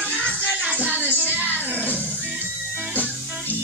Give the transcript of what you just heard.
Déjalas a desear.